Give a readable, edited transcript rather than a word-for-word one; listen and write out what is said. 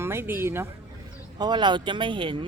ไม่ดีเนาะ เพราะว่าเราจะไม่เห็น